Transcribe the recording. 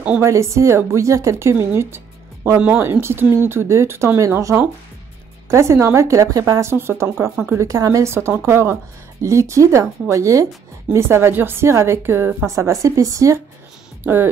On va laisser bouillir quelques minutes, vraiment une petite minute ou deux, tout en mélangeant. Donc là, c'est normal que la préparation soit encore, enfin que le caramel soit encore liquide, vous voyez, mais ça va durcir avec, enfin ça va s'épaissir.